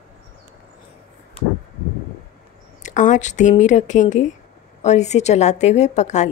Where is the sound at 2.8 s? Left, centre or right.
Left.